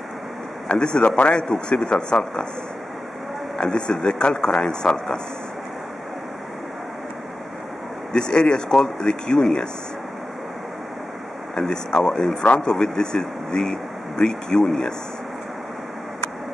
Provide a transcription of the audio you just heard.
And this is the parieto-occipital sulcus. And this is the calcarine sulcus. This area is called the cuneus. And this in front of it, this is the precuneus.